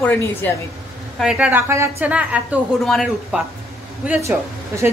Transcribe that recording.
করে নিয়েছি আমি, কারণ এটা রাখা যাচ্ছে না, এত হনুমানের উৎপাত, বুঝেছো তো? সেই।